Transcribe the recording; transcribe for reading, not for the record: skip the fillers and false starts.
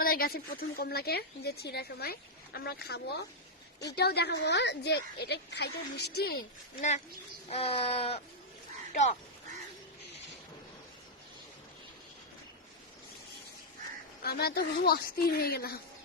আমাদের গাছের প্রথম কমলাকে যে ছিঁড়ার সময় আমরা খাবো, এটাও দেখাবো যে এটা খাইতে মিষ্টি না টক। আমরা তো খুব অস্থির হয়ে গেলাম।